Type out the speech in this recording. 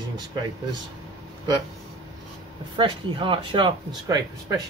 Using scrapers, but a freshly sharpened scraper, especially.